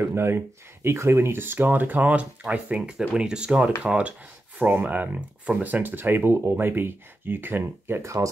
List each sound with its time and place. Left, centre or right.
0.1 s speech: right; by 4.1 s centre
4.6 s speech: right
8.0 s speech: right